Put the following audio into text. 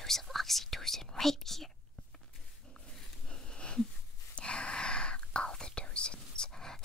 Dose of oxytocin right here. All the docents.